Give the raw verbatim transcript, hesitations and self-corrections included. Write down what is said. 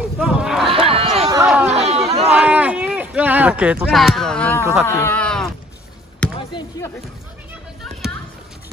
이렇게 또 정신없는 교사팀.